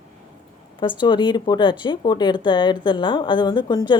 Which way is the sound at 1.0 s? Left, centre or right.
Centre.